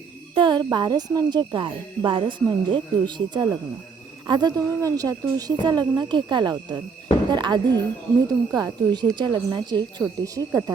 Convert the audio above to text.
तर बारस म्हणजे काय? बारस म्हणजे तुळशीचं लग्न. आता तुम्ही म्हणशात तुळशीचं लग्न खेका लावतात, तर आधी मी तुमका तुळशीच्या लग्नाची एक छोटीशी कथा.